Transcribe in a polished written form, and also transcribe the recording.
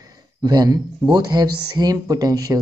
When both have same potential,